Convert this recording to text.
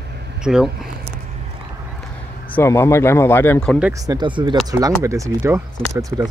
Entschuldigung. So, machen wir gleich mal weiter im Kontext. Nicht, dass es wieder zu lang wird, das Video, sonst wird es wieder